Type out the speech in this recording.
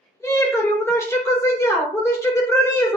Лікарю, вона ще козеня, вони ще не прорізали.